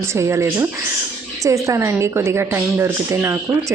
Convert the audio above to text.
చేయలేదు. చేస్తానండి, కొద్దిగా టైం దొరికితే నాకు.